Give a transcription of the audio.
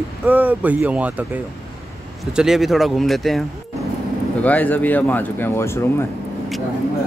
भैया वहाँ तक है। तो चलिए अभी थोड़ा घूम लेते हैं। तो गाइस अभी हम आ चुके हैं वॉशरूम में।